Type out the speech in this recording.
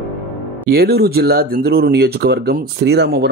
ఏలూరు జిల్లా దెందులూరు నియోజకవర్గం శ్రీరామవరం.